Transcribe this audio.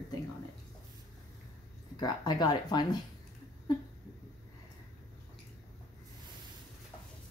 Thing on it. I got it finally.